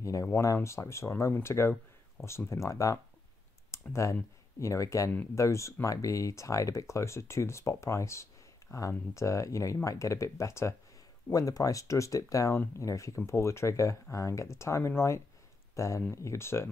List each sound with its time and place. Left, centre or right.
0.0 s speech: left